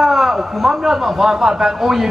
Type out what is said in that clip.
Okumam yazmam var var, ben 17.